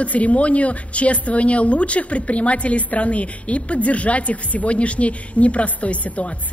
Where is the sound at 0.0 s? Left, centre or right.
Left.